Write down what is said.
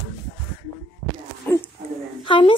Hi, Miss.